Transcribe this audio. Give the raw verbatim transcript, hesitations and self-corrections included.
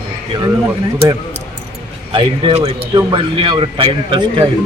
നിർത്തിയത്. അതൊരു വസ്തുതയാണ്. അതിന്റെ ഏറ്റവും വലിയ ഒരു ടൈം ടെസ്റ്റായിരുന്നു.